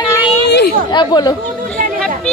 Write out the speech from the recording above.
अब बोलो।